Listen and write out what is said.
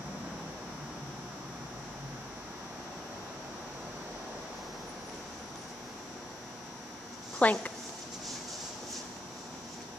Plank.